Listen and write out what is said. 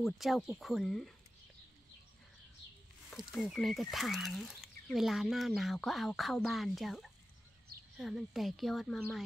ดเจ้ากุคน ปลูกในกระถาง เวลาหน้าหนาวก็เอาเข้าบ้านเจ้า มันแตกยอดมาใหม่